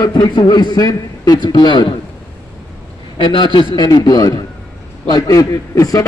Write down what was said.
What takes away sin? It's blood. And not just any blood. Like if somebody